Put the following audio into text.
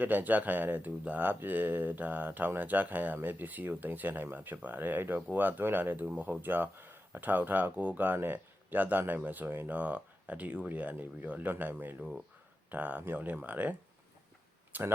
ပြစ်ဒဏ်ကျခံရတဲ့သူသာဒါထောင်ဒဏ်ကျခံရမယ်ပစ္စည်းကိုသိမ်းဆည်းနိုင်မှာဖြစ်ပါတယ်။အဲ့တော့ကိုယ်ကသွင်းလာတဲ့သူမဟုတ်ကြောင်းအထောက်အထားအကိုးအကားနဲ့ပြသနိုင်မယ်ဆိုရင်တော့အဒီဥပဒေကနေပြီးတော့လွတ်နိုင်မယ်လို့ဒါမျှော်လင့်ပါတယ်။